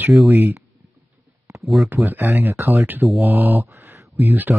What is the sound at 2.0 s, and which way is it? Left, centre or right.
Speech, right.